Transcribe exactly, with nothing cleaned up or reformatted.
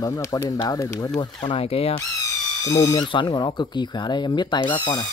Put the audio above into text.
Bấm là có điện báo đầy đủ hết luôn. Con này cái cái mô men xoắn của nó cực kỳ khỏe đây, em miết tay bác con này.